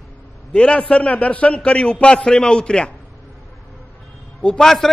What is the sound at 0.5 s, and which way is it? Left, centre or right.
A man's voice, centre.